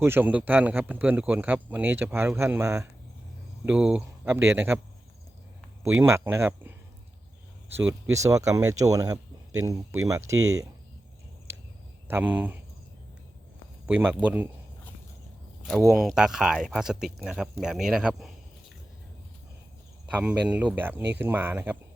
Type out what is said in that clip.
ผู้ชมทุกท่านครับเพื่อนๆทุกคนครับ วันนี้จะพาทุกท่านมา ดูอัปเดตนะครับ ปุ๋ยหมักนะครับ สูตรวิศวกรรมแม่โจ้นะครับ เป็นปุ๋ยหมักที่ ทำ ปุ๋ยหมักบน วงตาข่ายพลาสติกนะครับ แบบนี้นะครับ ทำเป็นรูปแบบนี้ขึ้นมานะครับ